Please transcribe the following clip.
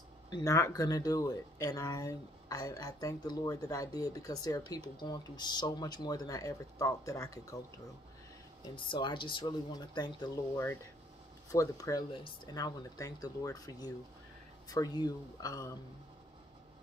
Not going to do it. And I thank the Lord that I did, because there are people going through so much more than I ever thought that I could go through. And so I just really want to thank the Lord for the prayer list. And I want to thank the Lord for you.